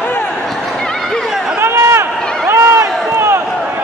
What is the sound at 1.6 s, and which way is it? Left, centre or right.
Run, right.